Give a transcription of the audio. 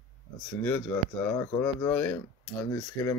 הצניעות והטהרה, כל הדברים, אז נזכה.